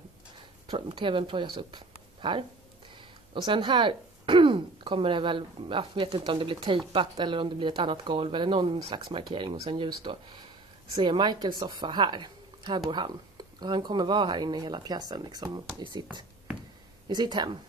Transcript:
TVn projas upp här. Och sen här kommer det väl, jag vet inte om det blir tejpat eller om det blir ett annat golv eller någon slags markering och sen ljus då. Så är Michaels soffa här. Här bor han. Och han kommer vara här inne i hela pjäsen liksom i sitt hem.